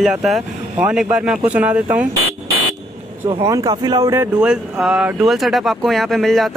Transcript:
जाता है। हॉर्न एक बार मैं आपको सुना देता हूँ। सो हॉर्न काफ़ी लाउड है, डुअल सेटअप आपको यहाँ पे मिल जाता।